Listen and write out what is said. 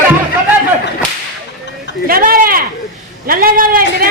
இந்த பாரு, நல்லா இந்த.